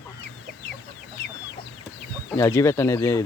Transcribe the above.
ఈ అజివెట్ అనేది.